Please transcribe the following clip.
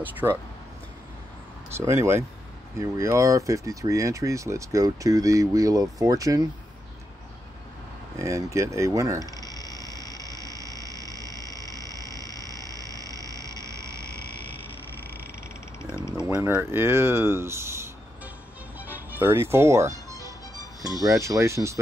Truck. So anyway, here we are, 53 entries. Let's go to the Wheel of Fortune and get a winner. And the winner is 34. Congratulations,